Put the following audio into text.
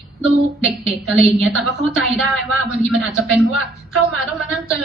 ลูกเด็กๆอะไรอย่างเงี้ยแต่ก็เข้าใจได้ว่าบางทีมันอาจจะเป็นเพราะว่าเข้ามาต้องมานั่งเจอ